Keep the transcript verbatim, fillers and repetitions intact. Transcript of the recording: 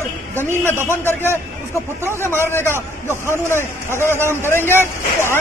जमीन में दफन करके उसको पत्थरों से मारने का जो कानून है, अगर ऐसा हम करेंगे तो।